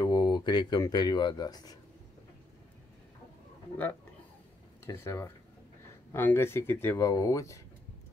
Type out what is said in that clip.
Ouă, cred că în perioada asta. Da, ce să fac? Am găsit câteva ouăți.